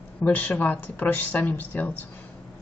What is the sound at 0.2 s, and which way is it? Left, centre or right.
Speech, left.